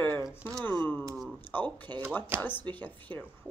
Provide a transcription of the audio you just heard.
Okay, what else we have here?